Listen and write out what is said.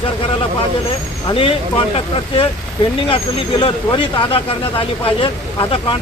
विचार करायला पाहिजे आणि कॉन्ट्रॅक्टरचे पेंडिंग असलेली बिलं त्वरित अदा करण्यात आली पाहिजे. आता.